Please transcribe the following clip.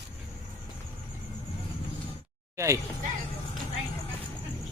Okay.